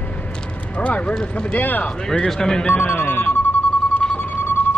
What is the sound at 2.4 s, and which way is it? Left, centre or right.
Speech, centre.